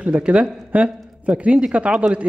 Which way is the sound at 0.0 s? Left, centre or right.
Right.